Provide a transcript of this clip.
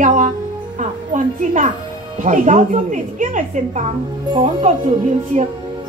啊，啊，元珍啊，你共我准备一间的膳房，予阮各自休息。